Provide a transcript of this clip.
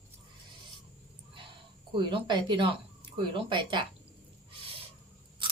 คุยลงไปพี่น้อง คุยลงไปจ้ะ